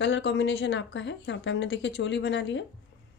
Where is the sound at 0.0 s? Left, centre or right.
Left.